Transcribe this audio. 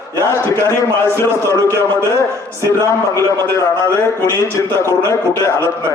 या ठिकाणी माळशिरस तालुक्यामध्ये श्रीराम बंगल्यामध्ये राहणार आहे. कुणीही चिंता करू नये, कुठे हलत नाही.